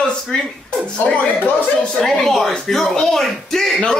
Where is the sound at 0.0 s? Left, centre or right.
Left.